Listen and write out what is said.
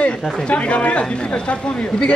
Start from here.